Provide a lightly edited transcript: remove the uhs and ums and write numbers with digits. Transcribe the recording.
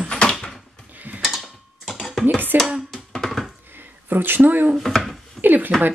Миксера, вручную или в